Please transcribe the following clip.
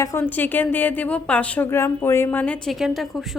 এখন চিকেন দিয়ে দিব 500 গ্রাম পরিমাণে। চিকেনটা খুব